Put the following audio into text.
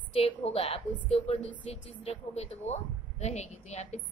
Stake होगा, आप उसके ऊपर दूसरी चीज रखोगे तो वो रहेगी। तो यहाँ पे।